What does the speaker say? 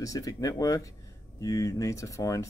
Specific network, you need to find